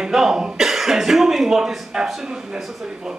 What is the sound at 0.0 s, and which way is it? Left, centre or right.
Speech, centre.